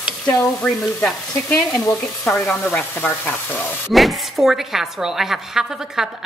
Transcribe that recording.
Stove, remove that chicken, and we'll get started on the rest of our casserole. Next for the casserole, I have half of a cup